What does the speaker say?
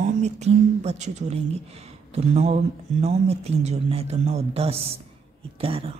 में 3 बच्चों जोड़ेंगे तो 9 में 3 जोड़ना है तो 9 10 11।